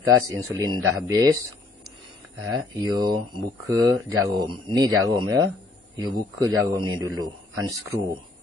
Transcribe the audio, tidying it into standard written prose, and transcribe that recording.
Atas insulin dah habis. You buka jarum. Ni jarum ya. You buka jarum ni dulu. Unscrew.